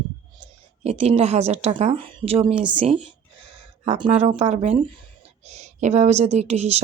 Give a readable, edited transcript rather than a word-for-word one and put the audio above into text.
এই 3000 টাকা জমিয়েছি। আপনারাও পারবেন এভাবে যদি একটু হিসাব।